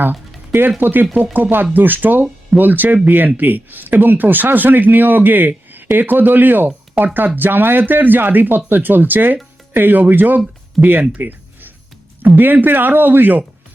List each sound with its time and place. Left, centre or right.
0.8 s speech: right
11.1 s music: right
12.2 s speech: right